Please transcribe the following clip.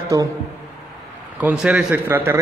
Con seres extraterrestres.